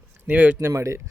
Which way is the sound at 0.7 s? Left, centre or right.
Right.